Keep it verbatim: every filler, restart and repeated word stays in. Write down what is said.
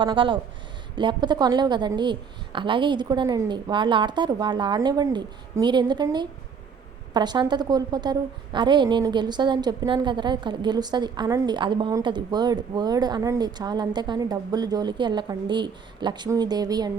కొనగలవు, లేకపోతే కొనలేవు కదండి. అలాగే ఇది కూడానండి. వాళ్ళు ఆడతారు, వాళ్ళు ఆడనివ్వండి. మీరు ఎందుకండి ప్రశాంతత కోల్పోతారు? అరే నేను గెలుస్తుందని చెప్పినాను కదరా, గెలుస్తుంది అనండి, అది బాగుంటుంది. వర్డ్ వర్డ్ అనండి చాలు, అంతేకాని డబ్బులు జోలికి వెళ్ళకండి. లక్ష్మీదేవి అంటే.